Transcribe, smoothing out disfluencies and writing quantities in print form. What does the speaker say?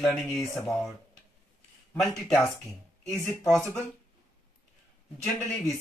Learning is about multitasking. Is it possible? Generally, we